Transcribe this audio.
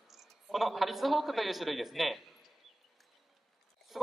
このハリスホークという種類ですね。すご